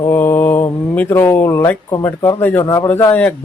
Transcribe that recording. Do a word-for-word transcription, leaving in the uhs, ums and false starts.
તો મિત્રો, like comment કરી દેજો ને આપણે જા એક.